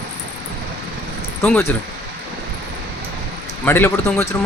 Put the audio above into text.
தூங்க வச்சிரு, மடியில் போட்டு தூங்க வச்சிருமா.